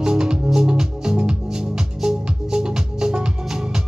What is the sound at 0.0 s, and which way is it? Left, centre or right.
Music, centre.